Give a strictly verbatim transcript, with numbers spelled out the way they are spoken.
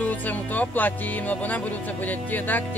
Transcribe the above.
Budúce mu to oplatím, lebo na budúce bude tie tak.